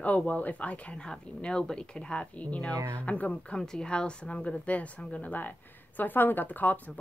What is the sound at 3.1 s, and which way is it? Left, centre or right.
Speech, left.